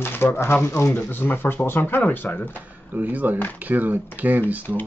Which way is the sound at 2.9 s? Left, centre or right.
Right.